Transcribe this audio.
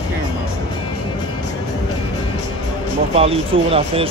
I'm gonna follow you too when I finish.